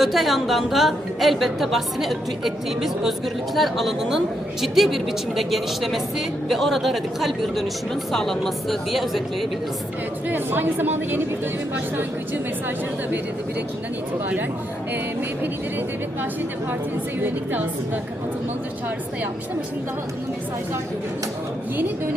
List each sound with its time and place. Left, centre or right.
0.0 s a woman's voice: centre
10.2 s a woman's voice: right
17.2 s a woman's voice: right